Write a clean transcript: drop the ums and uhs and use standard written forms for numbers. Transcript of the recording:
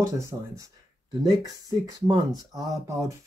Water signs. The next 6 months are about